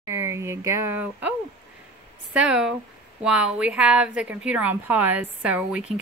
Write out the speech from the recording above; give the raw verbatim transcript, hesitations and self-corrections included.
There you go. Oh, so while we have the computer on pause so we can